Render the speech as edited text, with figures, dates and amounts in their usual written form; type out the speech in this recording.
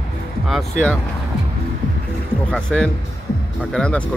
Hacia Ojacén, Jacarandas.